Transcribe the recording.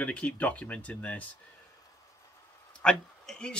Going to keep documenting this. It's